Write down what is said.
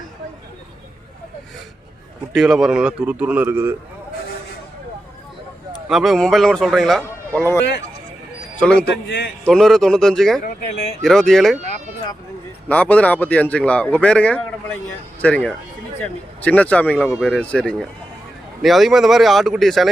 குட்டிகளாக பாருங்க, நல்லா துரு துருன்னு இருக்குது. நான் அப்படியே மொபைல் நம்பர் சொல்கிறீங்களா? கொல்லமா சொல்லுங்கள். 90 95ங்க 27 40 45ங்களா? உங்கள் பேருங்க? சரிங்க, சின்னசாமிங்களா உங்கள் பேர்? சரிங்க. நீங்கள் அதிகமாக இந்த மாதிரி ஆட்டுக்குட்டி செனை.